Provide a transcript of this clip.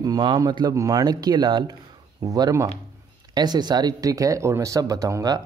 माँ मतलब माणिक्यलाल वर्मा। ऐसे सारी ट्रिक है और मैं सब बताऊंगा।